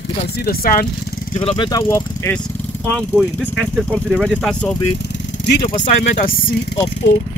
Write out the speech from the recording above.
You can see the sand. Developmental work is ongoing. This estate comes with a registered survey, deed of assignment and C of O.